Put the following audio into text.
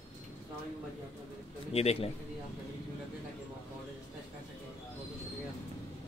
ये देख लें।